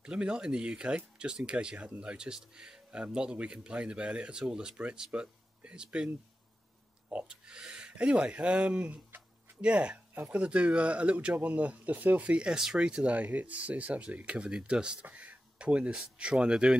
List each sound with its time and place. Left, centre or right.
0.0 s speech: centre
7.1 s speech: centre
15.0 s a sound: right
16.2 s speech: centre